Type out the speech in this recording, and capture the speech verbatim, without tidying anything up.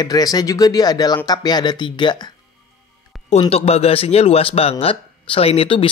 Headrestnya juga dia ada lengkap ya, ada tiga. Untuk bagasinya luas banget. Selain itu bisa